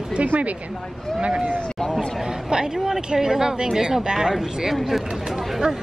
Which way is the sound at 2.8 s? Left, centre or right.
Centre.